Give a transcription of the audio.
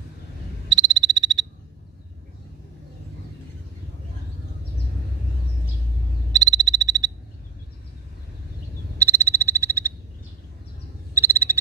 (no speech)